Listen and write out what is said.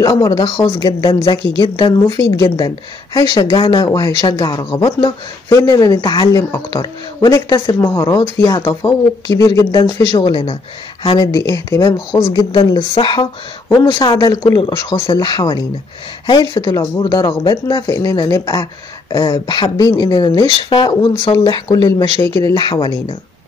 القمر ده خاص جدا، ذكي جدا، مفيد جدا، هيشجعنا وهيشجع رغباتنا في اننا نتعلم أكتر ونكتسب مهارات فيها تفوق كبير جدا في شغلنا. هندي اهتمام خاص جدا للصحة ومساعدة لكل الأشخاص اللي حوالينا. هيلفت العبور ده رغبتنا في اننا نبقى حابين اننا نشفى ونصلح كل المشاكل اللي حوالينا.